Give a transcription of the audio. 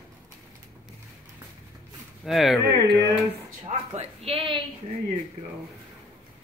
There we go. It is. Chocolate. Yay. There you go.